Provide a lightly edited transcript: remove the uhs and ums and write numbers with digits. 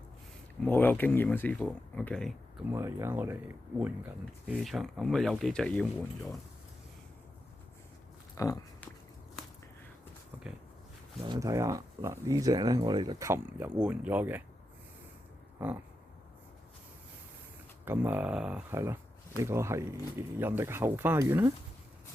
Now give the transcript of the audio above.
咁好有經驗嘅師傅，OK。咁啊，而家我哋換緊呢啲窗，咁啊有幾隻已經換咗。啊，OK，大家睇下嗱，呢隻咧我哋就琴日換咗嘅，啊，咁啊係咯，呢個係人哋嘅後花園啦。